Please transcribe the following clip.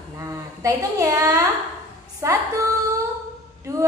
Nah, kita hitung ya. 1, 2,